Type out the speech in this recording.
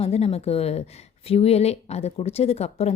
வந்து நமக்கு ஃபியூயலே. அதை குடித்ததுக்கப்புறம்.